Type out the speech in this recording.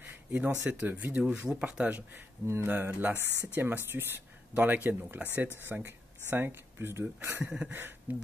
Et dans cette vidéo, je vous partage la septième astuce dans laquelle, donc la 7, 5, 5 plus 2,